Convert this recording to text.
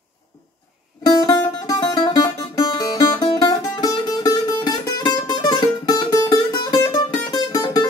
(no speech)